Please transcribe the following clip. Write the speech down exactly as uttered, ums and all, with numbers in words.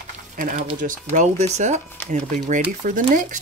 And I will just roll this up and it'll be ready for the next.